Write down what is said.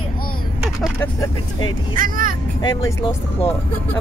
Teddies. Emily's lost the plot.